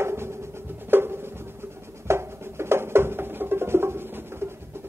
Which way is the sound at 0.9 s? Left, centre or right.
Right.